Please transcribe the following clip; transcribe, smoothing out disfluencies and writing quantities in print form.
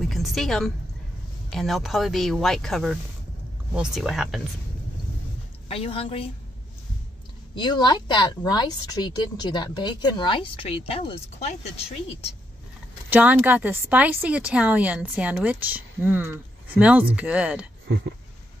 We can see them, and they'll probably be white covered. We'll see what happens. Are you hungry? You liked that rice treat, didn't you? That bacon rice treat. That was quite the treat. John got the spicy Italian sandwich. Smells good.